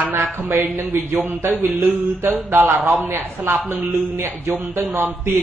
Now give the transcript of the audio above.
ណាក្មេងនឹងវាយំទៅវាលឺទៅដល់អារម្មណ៍អ្នកស្លាប់នឹងលឺអ្នកយំទៅនាំទាញ។